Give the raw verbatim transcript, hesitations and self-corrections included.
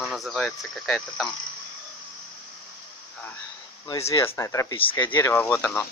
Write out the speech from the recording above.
Называется какая-то там, ну, известное тропическое дерево. Вот оно.